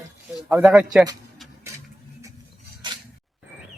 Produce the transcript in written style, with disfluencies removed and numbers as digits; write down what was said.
আবার দেখা হচ্ছে।